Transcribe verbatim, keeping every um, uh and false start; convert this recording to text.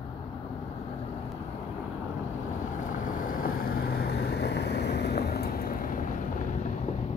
(no speech)